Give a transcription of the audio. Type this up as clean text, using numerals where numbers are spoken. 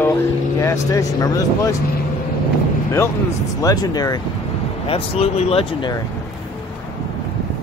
Gas station. Remember this place? Milton's. It's legendary. Absolutely legendary.